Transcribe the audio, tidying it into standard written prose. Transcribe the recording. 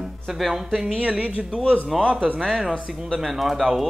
Você vê, é um teminha ali de duas notas, né? Uma segunda menor da outra.